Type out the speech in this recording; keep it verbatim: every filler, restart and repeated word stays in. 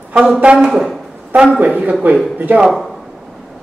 它是单轨，单轨一个轨比较。